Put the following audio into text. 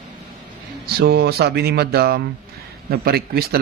So sabi ni Madam, nagpa-request.